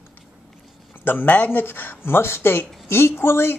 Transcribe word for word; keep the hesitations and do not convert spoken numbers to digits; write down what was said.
The magnets must stay equally